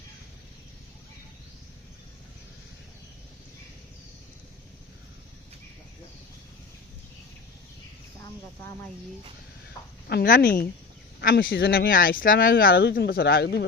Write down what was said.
আমি জানি, আমি সিজনে আমি আইসলাম আরো 2-3 বছর আগে, 2।